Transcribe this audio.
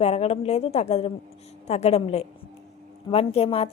పెరగడం లేదు, తగ్గడం లే. 1K మాత్రం.